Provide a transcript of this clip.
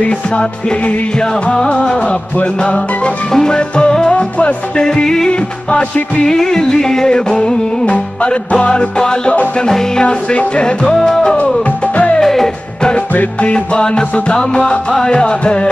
साथी यहाँ अपना, मैं तो बस तेरी आशिकी लिए हूँ। अरे द्वार पालो कन्हैया से कह दो, दर पे दीवाना सुदामा आया है।